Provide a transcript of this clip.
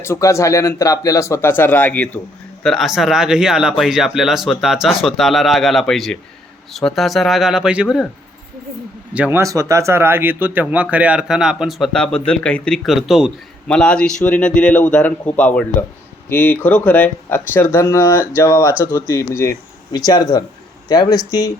चुका झाल्यानंतर आपल्याला स्वतःचा राग येतो, तर असा रागही आला पाहिजे आपल्याला. स्वतःचा स्वतःला राग आला पाहिजे, स्वतःचा राग आला पाहिजे बरं. जेव्हा स्वतःचा राग येतो तेव्हा खऱ्या अर्थानं आपण स्वतःबद्दल काहीतरी करतो आहोत. मला आज ईश्वरीनं दिलेलं उदाहरण खूप आवडलं की खरोखर आहे. अक्षरधन जेव्हा वाचत होती, म्हणजे विचारधन, त्यावेळेस ती.